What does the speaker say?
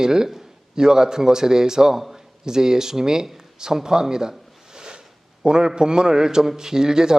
일, 이와 같은 것에 대해서 이제 예수님이 선포합니다. 오늘 본문을 좀 길게